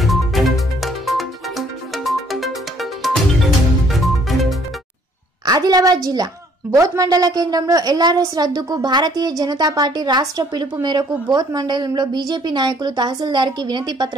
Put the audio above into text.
ఆదిలాబాద్ జిల్లా బోత్ మండల కేంద్రంలో ఎల్ఆర్ఎస్ రద్దుకు భారతీయ జనతా పార్టీ రాష్ట్ర పిలుపు మేరకు బోత్ మండలంలో బీజేపీ నాయకులు తహసీల్దార్కి వినతి పత్రం.